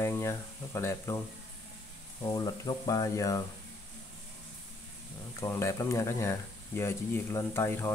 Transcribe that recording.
Nha, rất là đẹp luôn. Ô lịch góc 3 giờ. Còn đẹp lắm nha cả nhà. Giờ chỉ việc lên tay thôi.